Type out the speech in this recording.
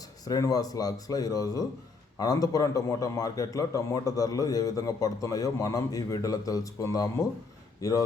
శ్రీనివాస్ లాగ్స్లో ఈరోజు అనంతపురం టమోటా మార్కెట్లో టమోటా ధరలు ఏ విధంగా పడుతున్నాయో మనం ఈ వీడియోలో తెలుసుకుందాము. ఈరోజు.